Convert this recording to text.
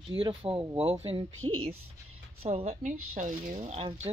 Beautiful woven piece. So let me show you.